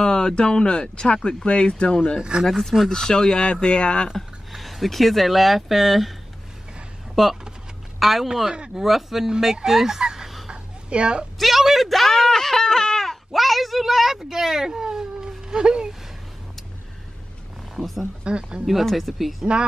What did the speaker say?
Donut, chocolate glazed donut. And I just wanted to show y'all that. The kids are laughing. But I want Ruffin to make this. Yep. She over here dying. Why is you laughing, Gary? What's up? You gonna taste a piece? No.